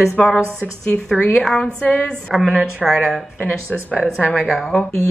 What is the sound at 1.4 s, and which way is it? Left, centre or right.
Speech, centre.